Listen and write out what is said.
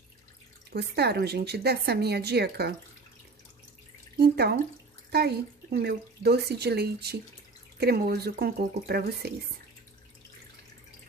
Gostaram, gente, dessa minha dica? Então, tá aí o meu doce de leite cremoso com coco pra vocês.